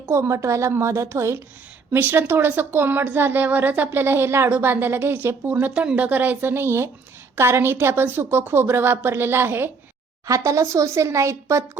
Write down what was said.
कोमट व्हायला मदत होईल. मिश्रण थोडंसं कोमट झाल्यावरच आपल्याला हे लाडू बांधायला घ्यायचे. पूर्ण थंड करायचं नाही आहे, कारण इथे आपण सुकं खोबरं वापरलेलं आहे. हाताला सोसेल ना इतपत.